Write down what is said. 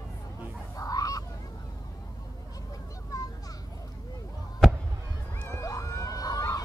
すげえな。